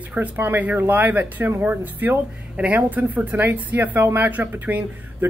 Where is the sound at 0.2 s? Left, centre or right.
Right.